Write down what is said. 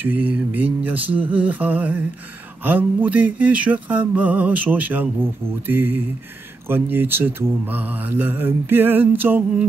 名扬四海。汉武帝学汉马，所向无敌。关羽赤兔马，人遍中。